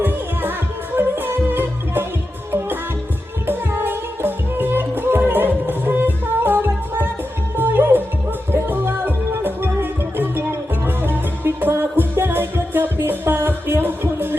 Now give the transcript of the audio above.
ไม่อยากให้คุณเห็นใจอยากให้ใครเห็นคุณฉันโตมันบุญเพราะกลัวว่าคุณจะเปลี่ยนใจ ปิดปากคุณได้ก็จะปิดปากเดี๋ยวคุณ